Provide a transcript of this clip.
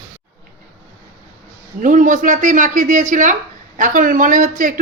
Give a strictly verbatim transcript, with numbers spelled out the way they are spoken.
নুন মশলাতেই মাখিয়ে দিয়েছিলাম, এখন মনে হচ্ছে একটু।